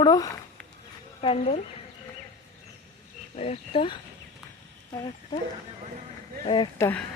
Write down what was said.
বড় প্যান্ডেল, একটা একটা একটা।